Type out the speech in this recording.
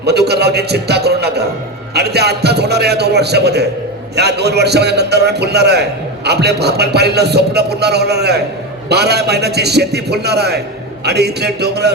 मधुकररावजी, चिंता करू नका. आणि ते आत्ताच होणार आहे या 2 वर्षामध्ये. या 2 वर्षामध्ये नंतर फुलणार आहे. आपले आपण पाहिलेलं स्वप्न पूर्ण होणार आहे. 12 महिन्याची शेती फुलणार आहे आणि इथले डोंगर.